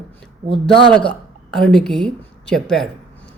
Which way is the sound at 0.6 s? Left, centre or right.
Centre.